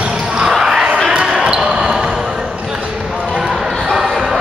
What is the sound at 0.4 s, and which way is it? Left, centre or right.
Basketball bounce, centre.